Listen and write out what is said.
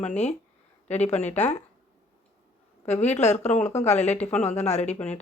பண்ணி ரெடி பண்ணிட்டேன். இப்போ வீட்டில் இருக்கிறவங்களுக்கும் காலையில் டிஃபன் வந்து நான் ரெடி பண்ணிட்டேன்.